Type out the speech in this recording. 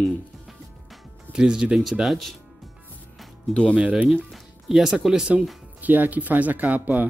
Crise de Identidade, do Homem-Aranha. E essa coleção, que é a que faz a capa.